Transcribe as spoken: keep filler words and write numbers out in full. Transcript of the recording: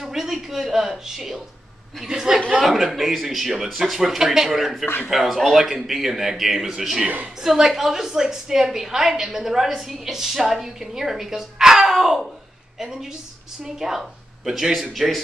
A really good uh shield. You just like run. I'm an amazing shield. At six foot three, two hundred fifty pounds, all I can be in that game is a shield. So like I'll just like stand behind him, and then right as he gets shot, you can hear him. He goes, "Ow!" And then you just sneak out. But Jason, Jason.